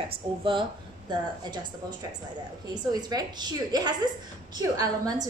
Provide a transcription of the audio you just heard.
Over the adjustable straps like that. Okay, so it's very cute. It has this cute element to